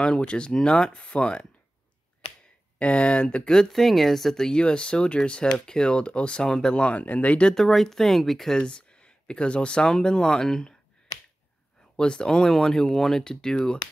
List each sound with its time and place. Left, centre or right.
0.0 s speech: centre
2.8 s speech: left; by 4.5 s centre
4.5 s speech: centre
7.5 s speech: centre
8.5 s speech: centre
12.0 s speech: centre